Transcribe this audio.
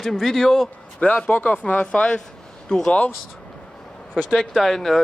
Im Video, wer hat Bock auf ein High Five? Du rauchst, versteck dein